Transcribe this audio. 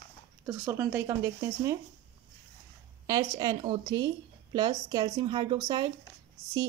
तो इसको सॉल्व करने का तरीका हम देखते हैं। इसमें HNO3 plus calcium hydroxide.